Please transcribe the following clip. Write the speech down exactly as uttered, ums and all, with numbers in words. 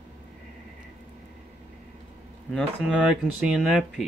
Nothing that I can see in that piece.